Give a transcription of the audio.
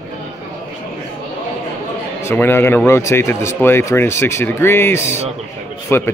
So we're now going to rotate the display 360 degrees, flip it.